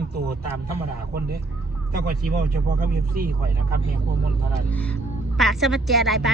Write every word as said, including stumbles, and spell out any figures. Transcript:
ตัวตามธรรมดาคนเด้แต่ข่อยสิเว้าเฉพาะกับ FC ข่อยนะครับแม่ครัวมนต์เท่านั้น ปากสมัดแจได้ปะ